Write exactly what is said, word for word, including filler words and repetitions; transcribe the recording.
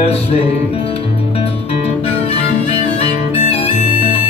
Say.